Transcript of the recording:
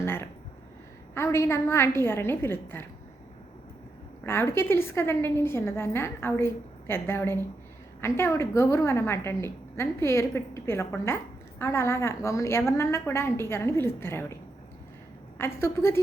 అన్నారు. ఆవిడ నన్ను ఆంటీ గారని పిలుస్తారు. ఇప్పుడు ఆవిడకే తెలుసు కదండి నేను చిన్నదాన్న, ఆవిడ పెద్ద ఆవిడని. అంటే ఆవిడ గౌరవం అన్నమాట అండి. నన్ను పేరు పెట్టి పిలవకుండా ఆవిడ అలాగా గమ్మున ఎవరినన్నా కూడా ఆంటీ గారని పిలుస్తారు ఆవిడ. అది తప్పుగా.